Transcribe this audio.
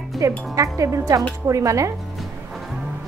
1 table চামচ পরিমাণের।